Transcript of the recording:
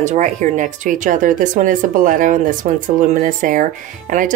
Right here next to each other. This one is a Belletto and this one's a Luminous Air. And I